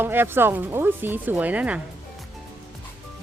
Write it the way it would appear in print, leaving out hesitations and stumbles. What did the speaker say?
แอบส่องโอ้ยสีสวยนั่นน่ะ